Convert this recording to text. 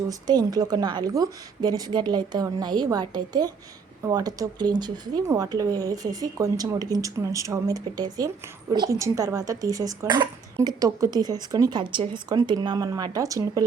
చూస్తే ఇంట్లో ఒక 4 గనిసగడ్డలు అయితే ఉన్నాయి. వాటైతే వాటర్తో క్లీన్ చేసి వాటర్లో వేసేసి కొంచెం ఉడికించుకున్నాను. స్టవ్ మీద పెట్టేసి ఉడికించిన తర్వాత తీసేసుకొని ఇంకా తొక్కు తీసేసుకొని కట్ చేసేసుకొని తిన్నామన్నమాట. చిన్నపిల్లలు.